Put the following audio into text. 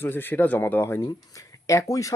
রয়েছে সেটা জমা দেওয়া হয়নি। একই।